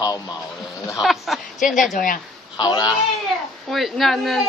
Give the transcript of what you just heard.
抛锚了，现在怎么样？好啦。那。